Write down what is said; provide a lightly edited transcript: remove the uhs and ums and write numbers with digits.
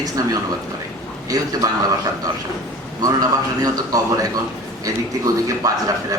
নামে অনুবাদ করে। এই হচ্ছে বাংলা ভাষার দশা। মৌলানা ভাসানী হয়তো কবর এখন এদিক থেকে ওদিকে পাঁচরা ফেরা।